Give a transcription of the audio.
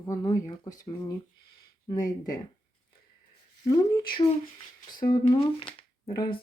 Воно якось мені не йде. Ну, нічого, все одно раз.